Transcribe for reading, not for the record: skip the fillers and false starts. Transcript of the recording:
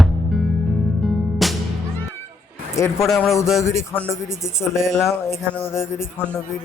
এরপরে আমরা উদয়গিরি খণ্ডগিরিতে চলে এলাম। এখানে উদয়গিরি খণ্ডগিরি।